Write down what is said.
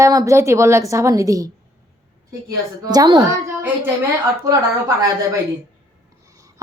আমার যাইতে বললো এক সাবান নি দেখি। ঠিকই আছে তোমার। যামু। এই টাইমে আর পোলাটারও পাঠায় দেয় বাইরে।